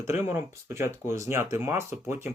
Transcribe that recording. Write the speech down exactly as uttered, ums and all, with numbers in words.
Тримером спочатку зняти масу, потім.